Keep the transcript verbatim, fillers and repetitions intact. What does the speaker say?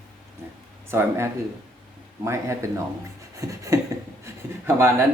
นะ Swamp ass คือ ไม้แอสเป็นหนอง ประมาณนั้น.